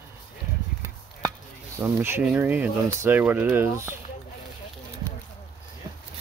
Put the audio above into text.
Some machinery. It doesn't say what it is.